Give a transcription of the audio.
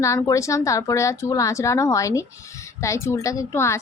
স্নান করেছিলাম, তারপরে আর চুল আঁচড়ানো হয়নি, তাই চুলটাকে একটু।